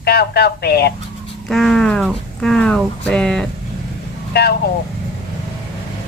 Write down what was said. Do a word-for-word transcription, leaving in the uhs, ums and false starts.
เก้าเก้าแปด เก้าเก้าแปด เก้าหก